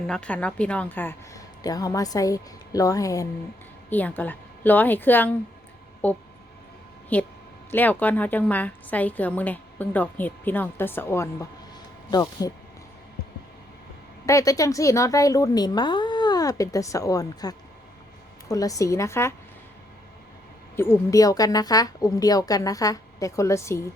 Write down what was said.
เนาะค่ะเนาะพี่น้องค่ะ เดี๋ยวเรามาใส่รอให้อันอีหยังก็ล่ะรอให้เครื่อง อบ เห็ดแล้วก่อนเราจังมาใส่เครื่องมึงเนี่ยเบิ่งดอกเห็ดพี่น้องตะสะอ่อนบ่ ดอกเห็ด ได้แต่จังซี่เนาะได้รุ่นนี้มาเป็นตะสะอ่อนค่ะ คนละสีนะคะ อยู่อุ่มเดียวกันนะคะ อุ่มเดียวกันนะคะ แต่คนละสี